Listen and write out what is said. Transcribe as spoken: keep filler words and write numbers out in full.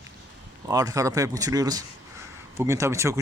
Artık araba hep uçuruyoruz. Bugün tabii çok.